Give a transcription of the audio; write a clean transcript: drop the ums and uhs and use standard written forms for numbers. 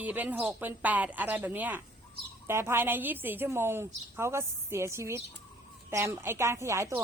เป็น 6 เป็น 8 อะไรแบบเนี้ย แต่ภายใน 24 ชั่วโมงเขาก็เสียชีวิต แต่ไอการขยายตัว